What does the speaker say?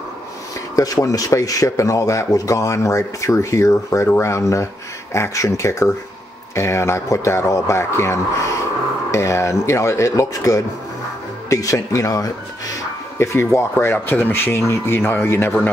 This one, the spaceship and all that was gone right through here, right around the action kicker, and I put that all back in, and you know, it looks good, decent. You know, if you walk right up to the machine, you know, you never know.